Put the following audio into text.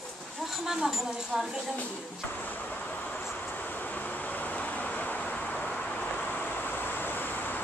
რა ხმა მაღლა ეხლა არ გადამიგებ.